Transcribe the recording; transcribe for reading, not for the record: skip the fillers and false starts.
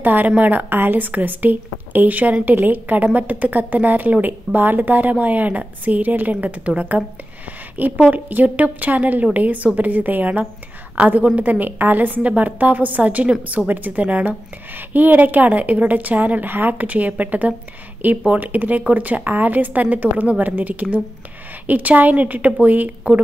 താരമാണ് Alice Christy. ഏഷ്യാനെറ്റിലെ Kadamattathu കത്തനാരിലൂടെ ബാലതാരമായാണ് serial രംഗത്ത് തുടക്കം. ഇപ്പോൾ യൂട്യൂബ് ചാനലിലൂടെ സുപരിചിതയാണ്. അതുകൊണ്ട് തന്നെ ആലിസിന്റെ ഭർത്താവ് സജിനും സുപരിചിതനാണ്. ഈ ഇടയ്ക്കാണ് ഇവരുടെ ചാനൽ ഹാക്ക് ചെയ്യപ്പെട്ടത്. ഇപ്പോൾ ഇതിനെക്കുറിച്ച് ആലിസ് തന്നെ തുറന്നു പറഞ്ഞിരിക്കുന്നു. ഇച്ചായൻ ഇട്ടിട്ട് പോയി.